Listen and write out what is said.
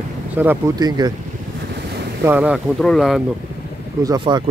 Sarà Putin che starà controllando cosa fa.